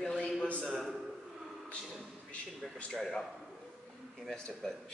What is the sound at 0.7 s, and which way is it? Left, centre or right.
Speech, centre.